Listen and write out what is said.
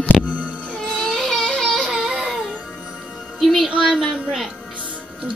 You mean I am Rex?